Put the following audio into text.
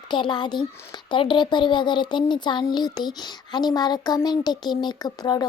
केला आधी, तर ड्रेपरी वगैरे त्यांनीच आणली होती. आणि मला कमेंट आहे की मेकअप प्रॉडक्ट.